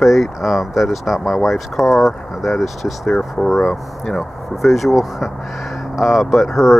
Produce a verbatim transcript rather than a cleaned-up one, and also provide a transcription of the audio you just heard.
Eight. Um, that is not my wife's car. That is just there for, uh, you know, for visual. uh, but her